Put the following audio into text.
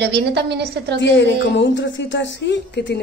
Pero viene también este troquel. Tiene como un trocito así que tiene.